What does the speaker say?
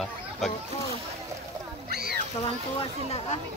Pag Oo. Tuwang-tuwa sila ah.